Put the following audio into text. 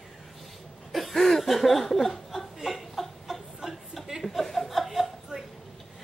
So serious. It's like.